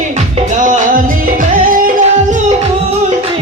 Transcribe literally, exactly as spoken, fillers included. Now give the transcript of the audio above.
గాలి మేడలు కూల్చి.